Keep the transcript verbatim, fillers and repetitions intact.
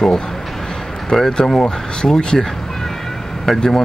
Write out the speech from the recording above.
Поэтому слухи о демонтаже.